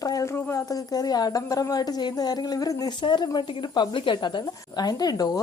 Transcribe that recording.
Trial റൂമിനകത്തൊക്കെ കയറി ആഡംബരമായിട്ട് ചെയ്യുന്ന കാര്യങ്ങൾ ഇവർ നിസ്സാരമായിട്ട് ഇങ്ങനെ പബ്ലിക്കായിട്ട്, അതാണ് അതിന്റെ ഡോർ.